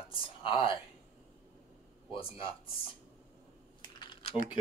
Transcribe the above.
I was nuts. Okay.